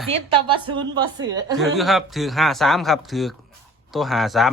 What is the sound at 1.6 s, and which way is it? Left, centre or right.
Speech, centre.